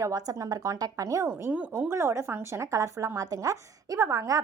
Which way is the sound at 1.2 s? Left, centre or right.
Right.